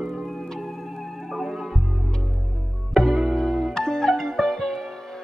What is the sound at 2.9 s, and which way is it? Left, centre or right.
Music, centre.